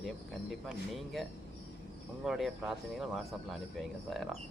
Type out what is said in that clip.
கண்டிப்பாக நீங்கள் உங்களுடைய பிரார்த்தனைகளை வாட்ஸ்அப்பில் அனுப்பி வைங்க சாய்ராம்.